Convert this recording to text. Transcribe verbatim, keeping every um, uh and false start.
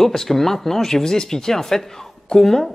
Parce que maintenant, je vais vous expliquer en fait comment